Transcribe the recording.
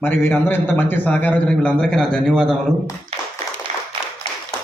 మరి వీరందరూ ఇంత మంచి సహకారం ఇచ్చిన వీళ్ళందరికీ నా ధన్యవాదములు.